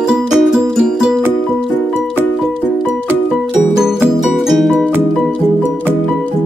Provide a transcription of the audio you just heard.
(no speech)